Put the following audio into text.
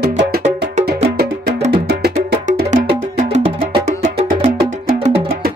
(no speech)